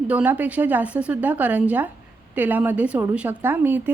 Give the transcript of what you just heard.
दोनापेक्षा जास्तसुद्धा करंज्या तेलामध्ये सोडू शकता. मी इथे